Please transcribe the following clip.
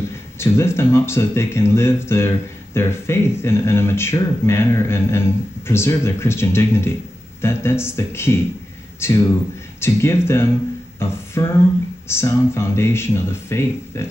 To lift them up so that they can live their faith in a mature manner and preserve their Christian dignity. That's the key, to give them a firm, sound foundation of the faith that